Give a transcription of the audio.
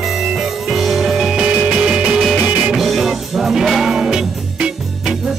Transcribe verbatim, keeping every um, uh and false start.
Vuelvas a hablar.